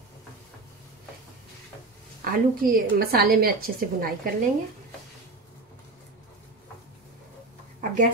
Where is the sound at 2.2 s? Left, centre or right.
Right.